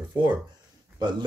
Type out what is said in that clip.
Form. But